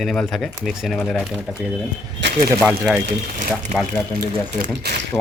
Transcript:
Animal থাকে, mix অ্যানিম্যালের item এটা পেয়ে যাবেন, ঠিক আছে। বাল্টির আইটেম, এটা বাল্টির আইটেম যদি আছে দেখুন। তো।